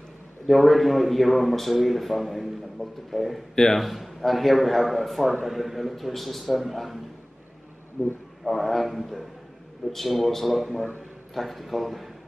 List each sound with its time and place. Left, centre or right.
0.5 s a man's voice: centre
3.5 s a man's voice: centre
3.8 s a man's voice: centre
8.0 s a man's voice: centre